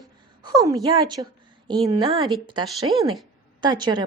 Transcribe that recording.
хом'ячих і навіть пташиних та черепаших.